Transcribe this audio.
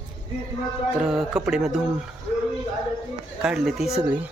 तर कपडे मी धुवून काढले ते सगळे.